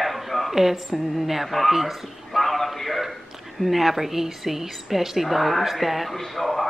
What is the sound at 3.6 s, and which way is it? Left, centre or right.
A woman's voice, centre.